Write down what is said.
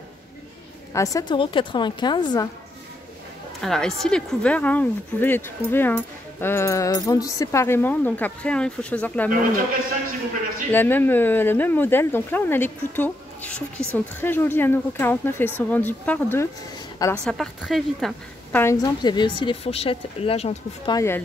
À 7,95 €. Alors ici les couverts, hein, vous pouvez les trouver, hein, vendus séparément. Donc après, hein, il faut choisir le même modèle. Donc là on a les couteaux. Je trouve qu'ils sont très jolis, 1,49 € et ils sont vendus par deux. Alors ça part très vite, hein. Par exemple, il y avait aussi les fourchettes. Là, j'en trouve pas. Il y a